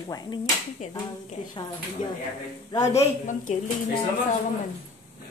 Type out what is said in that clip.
Quảng đi nhất cái đi. Thì sợ bây giờ. Rồi đi. Bấm chữ Lina Solomon.